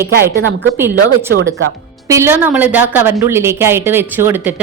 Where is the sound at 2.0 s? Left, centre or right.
Centre.